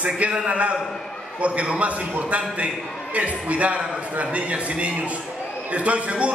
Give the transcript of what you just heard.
Se quedan al lado, porque lo más importante es cuidar a nuestras niñas y niños. Estoy seguro.